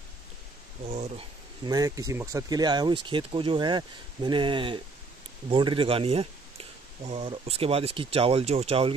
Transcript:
और मैं किसी मकसद के लिए आया हूँ। इस खेत को जो है मैंने बाउंड्री लगानी है और उसके बाद इसकी चावल की।